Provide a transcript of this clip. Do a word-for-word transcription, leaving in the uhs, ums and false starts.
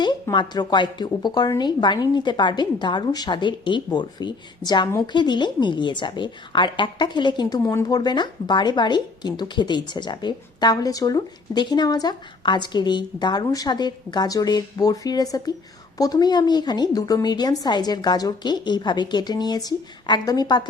মাত্র কয়েকটি উপকরণেই বানিয়ে নিতে পারবেন দারুণ স্বাদের এই বরফি, যা মুখে দিলে মিলিয়ে যাবে। আর একটা খেলে কিন্তু মন ভরবে না, বারে বারে কিন্তু খেতে ইচ্ছে যাবে। তাহলে চলুন দেখে নেওয়া যাক আজকের এই দারুণ স্বাদের গাজরের বরফির রেসিপি। প্রথমেই আমি এখানে দুটো মিডিয়াম সাইজের গাজরকে এইভাবে কেটে নিয়েছি, একদমই পাতলা।